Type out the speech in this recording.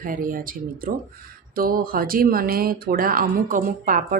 દેખાઈ રહ્યા છે મિત્રો. તો હજી મને થોડા અમુક અમુક પાપડ.